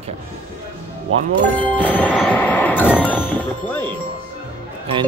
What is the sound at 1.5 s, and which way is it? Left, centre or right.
Music, centre.